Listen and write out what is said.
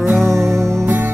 Road.